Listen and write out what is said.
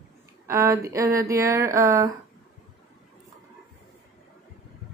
Their